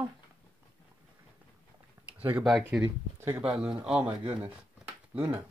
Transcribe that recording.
Say goodbye, kitty. Say goodbye, Luna. Oh my goodness. Luna.